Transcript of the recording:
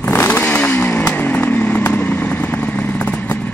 (no speech)